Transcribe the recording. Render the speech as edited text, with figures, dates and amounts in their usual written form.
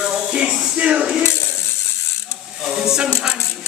He's still here. And sometimes he